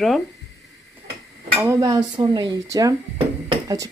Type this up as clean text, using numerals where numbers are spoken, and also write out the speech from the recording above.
Ama ben sonra yiyeceğim.